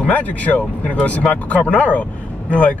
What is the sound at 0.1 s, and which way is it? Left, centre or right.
Speech, left.